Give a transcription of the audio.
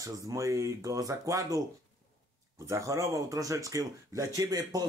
Z mojego zakładu. Zachorował troszeczkę. Dla ciebie.